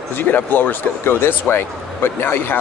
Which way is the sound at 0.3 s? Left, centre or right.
Left.